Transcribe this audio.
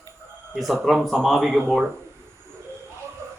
ഈ സത്രം സമാപിക്കുമ്പോൾ.